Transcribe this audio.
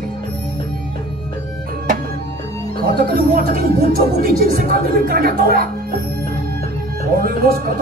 Kata kedua wateking buta budi jin setan dening kerajaan Torak. Oriwos kata.